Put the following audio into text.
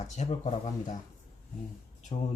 같이 해볼 거라고 합니다. 좋은.